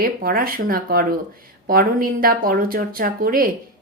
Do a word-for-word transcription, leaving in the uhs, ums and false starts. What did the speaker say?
পড়াশোনা করো, পরনিন্দা পরচর্চা করে।